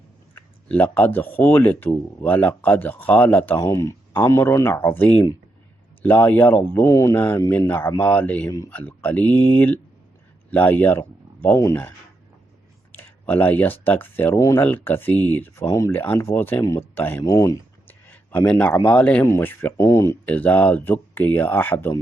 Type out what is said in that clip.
لقد خولطوا ولقد خالطهم أمر عظيم، لا يرضون من أعمالهم القليل، لا يرضون ولا يستكثرون الكثير، فهم لأنفسهم متهمون ومن أعمالهم مشفقون. إذا زكي أحد.